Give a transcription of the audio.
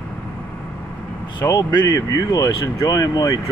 So many of you guys enjoying my